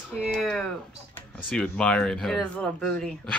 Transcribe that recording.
Cute. I see you admiring him. Look at his little booty.